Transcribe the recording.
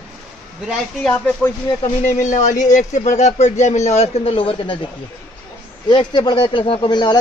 Variety यहाँ पे कोई चीज़ में कमी नहीं मिलने वाली है, एक से बढ़कर आपको एक डिजाइन मिलने वाला है। इसके अंदर लोअर के अंदर देखिए एक से बढ़कर एक कलेक्शन आपको मिलने वाला है।